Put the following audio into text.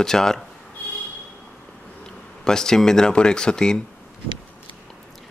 4, Paschim Midnapore 103।